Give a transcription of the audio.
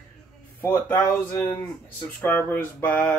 4,000 subscribers by